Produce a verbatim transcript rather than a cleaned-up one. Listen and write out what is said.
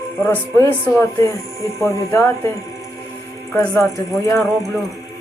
Розписувати, відповідати, казати, бо я роблю.